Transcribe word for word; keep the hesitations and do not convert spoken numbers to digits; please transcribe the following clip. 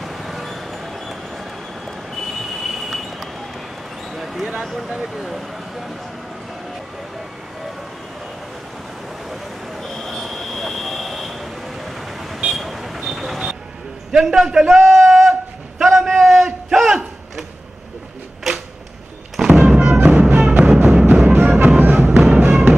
General salute, salami.